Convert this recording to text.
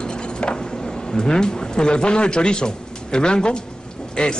El del fondo es el chorizo. El blanco es.